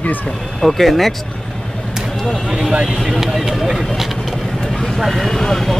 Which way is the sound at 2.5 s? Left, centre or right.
Centre.